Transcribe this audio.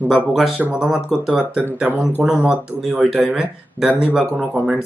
বা প্রকাশ্যে মতামত করতে পারতেন, তেমন কোনো মত উনি ওই টাইমে দেননি বা কোনো কমেন্টস।